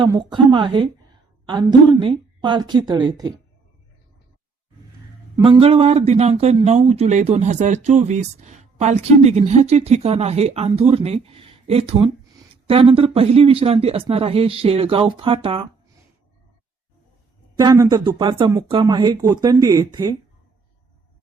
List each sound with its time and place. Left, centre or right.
0.0 s speech: centre
5.4 s speech: centre
17.6 s speech: centre